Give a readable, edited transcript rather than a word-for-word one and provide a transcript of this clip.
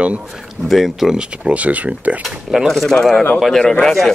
Dentro de nuestro proceso interno. La nota está dada, compañero. Gracias.